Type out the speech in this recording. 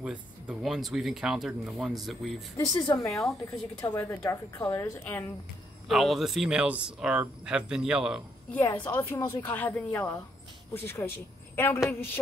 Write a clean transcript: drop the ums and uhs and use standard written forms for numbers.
With the ones we've encountered and the ones that we've... This is a male because you can tell by the darker colors and... All of the females have been yellow. Yes, all the females we caught have been yellow, which is crazy. And I'm going to show